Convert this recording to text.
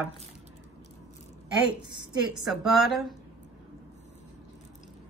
8 sticks of butter.